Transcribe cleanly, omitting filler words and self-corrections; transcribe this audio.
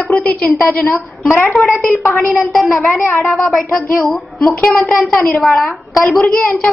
प्रकृती चिंताजनक. मराठवाड्यातील पाहणीनंतर नव्याने आढावा बैठक घेऊ, मुख्यमंत्र्यांचा निर्वाळा. कलबुर्गी यांच्या.